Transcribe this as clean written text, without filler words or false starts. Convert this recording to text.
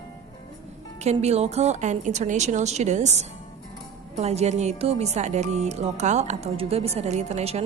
Can be local and international students. Pelajarnya itu bisa dari lokal atau juga bisa dari internasional.